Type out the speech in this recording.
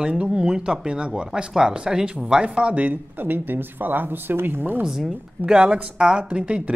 Valendo muito a pena agora. Mas claro, se a gente vai falar dele, também temos que falar do seu irmãozinho Galaxy A33.